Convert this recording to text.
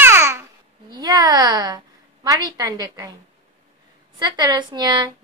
Ya. Mari tandakan. Seterusnya,